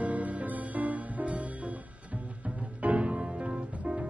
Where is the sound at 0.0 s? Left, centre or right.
Right.